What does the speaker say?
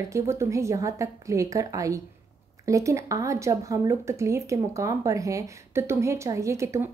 करके वो तुम्हें यहाँ तक लेकर आई, लेकिन आज जब हम लोग तकलीफ़ के मुकाम पर हैं तो तुम्हें चाहिए कि तुम।